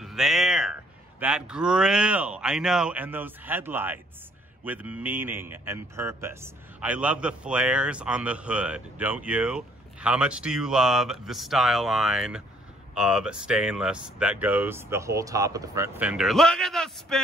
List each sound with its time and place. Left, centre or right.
0.0 s music: centre
1.2 s speech: centre